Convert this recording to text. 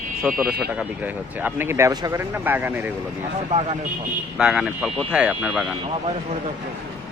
1700 টাকা বিক্রয় হচ্ছে। আপনি কি ব্যবসা করেন না বাগানের এগুলো নিয়ে আসেন? আমার বাগানের ফল। বাগানের ফল। কোথায় আপনার বাগান? আমার বাইরে শরীর।